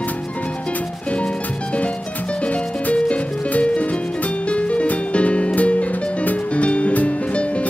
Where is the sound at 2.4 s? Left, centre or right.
Left.